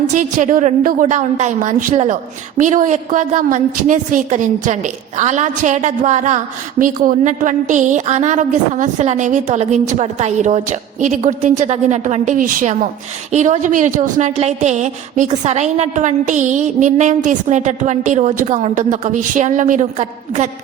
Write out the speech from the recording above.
మంచి చెడు రెండు కూడా ఉంటాయి మనుషులలో. మీరు ఎక్కువగా మంచినే స్వీకరించండి. అలా చేయడం ద్వారా మీకు ఉన్నటువంటి అనారోగ్య సమస్యలు అనేవి తొలగించబడతాయి ఈరోజు. ఇది గుర్తించదగినటువంటి విషయము. ఈరోజు మీరు చూసినట్లయితే మీకు సరైనటువంటి నిర్ణయం తీసుకునేటటువంటి రోజుగా ఉంటుంది. ఒక విషయంలో మీరు